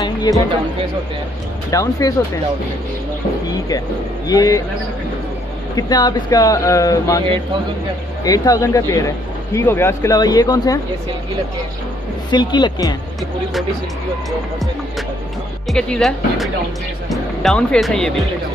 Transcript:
ये कौन down face होते हैं? डाउन फेस होते हैं, ठीक है। ये कितने आप इसका मांगे? 8000 का। 8000 का पेयर है, ठीक हो गया। इसके अलावा ये कौन से हैं? ये सिल्की लक्के हैं। सिल्की लक्के हैं, ये पूरी बॉडी सिल्की होती है ऊपर से नीचे तक। ये क्या चीज़ है? ये भी डाउन फेस है। डाउन फेस है ये भी।